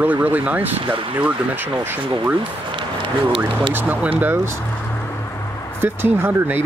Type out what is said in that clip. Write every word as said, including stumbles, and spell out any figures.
Really, really nice. You got a newer dimensional shingle roof, newer replacement windows. fifteen hundred eighty.